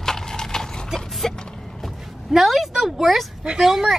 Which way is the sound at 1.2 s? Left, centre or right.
Centre.